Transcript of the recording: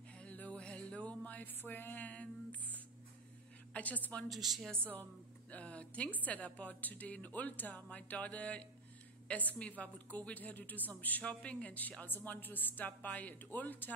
Hello, hello, my friends. I just wanted to share some things that I bought today in Ulta. My daughter asked me if I would go with her to do some shopping, and she also wanted to stop by at Ulta.